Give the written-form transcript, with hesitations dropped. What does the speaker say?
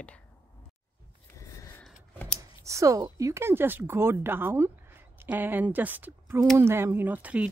So you can just go down and just prune them, you know, 3